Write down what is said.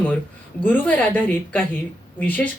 समोर गुरुवर आधारित काही विशेष.